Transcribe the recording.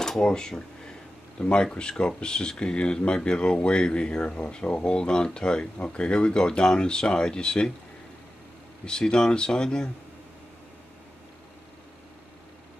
Closer. The microscope, this is, it might be a little wavy here, so hold on tight. Okay, here we go, down inside, you see? You see down inside there?